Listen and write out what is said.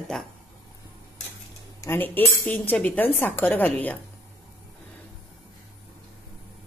आणि एक पिंच भितर साखर घालूया.